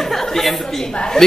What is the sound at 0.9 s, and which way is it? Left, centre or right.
Speech, left.